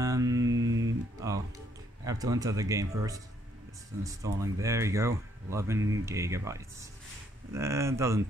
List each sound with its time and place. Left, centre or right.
0.0 s mantra: centre
0.6 s guitar: right
2.0 s speech: centre